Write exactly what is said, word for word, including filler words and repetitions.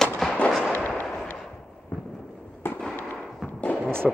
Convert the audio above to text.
Asta.